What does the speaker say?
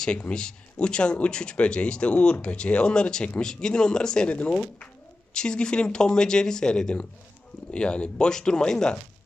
Çekmiş. Uçan uçuç böceği, işte Uğur böceği, onları çekmiş. Gidin onları seyredin oğlum. Çizgi film Tom ve Jerry seyredin. Yani boş durmayın da.